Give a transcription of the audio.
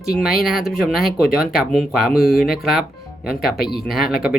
จริงไหมนะฮะท่านผู้ชมนะให้กดย้อนกลับมุมขวามือนะครับ ย้อนกลับไปอีกนะฮะแล้วก็ไป